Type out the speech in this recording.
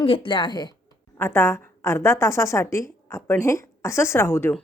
घेतले आहे. आता अर्धा तासासाठी आपण हे असंच राहू देऊ.